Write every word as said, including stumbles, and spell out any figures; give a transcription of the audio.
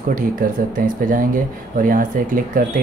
को ठीक कर सकते हैं। इस पर जाएंगे और यहाँ से क्लिक करते।